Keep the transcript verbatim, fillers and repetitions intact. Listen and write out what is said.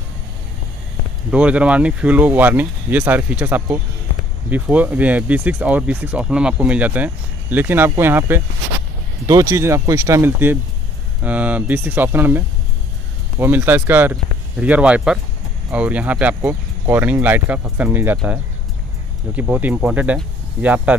Door reserve warning, fuel low warning, ये सारे features आपको B four B six और B six optional में आपको मिल जाते हैं। लेकिन आपको यहाँ पे दो चीज़ आपको एक्स्ट्रा मिलती है B six optional में, वो मिलता है इसका रियर वाइपर और यहाँ पे आपको कॉर्निंग लाइट का फंक्शन मिल जाता है, जो कि बहुत ही इंपॉर्टेंट है। ये आपका।